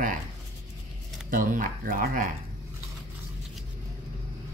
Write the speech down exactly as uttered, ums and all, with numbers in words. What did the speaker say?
Ràng, tượng mạch rõ ràng.